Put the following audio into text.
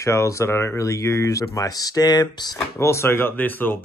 Shells that I don't really use with my stamps. I've also got this little